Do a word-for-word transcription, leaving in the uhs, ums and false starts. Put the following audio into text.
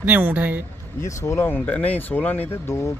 कितने ऊँट हैं ये? ये सोलह ऊँट है, नहीं सोलह नहीं थे, दो।